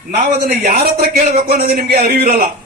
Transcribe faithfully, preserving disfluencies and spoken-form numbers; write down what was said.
ನಾವು ಅದನ್ನ ಯಾರ ಹತ್ರ ಕೇಳಬೇಕು ಅನ್ನೋದು ನಿಮ್ಗೆ ಅರಿವಿರಲ್ಲ.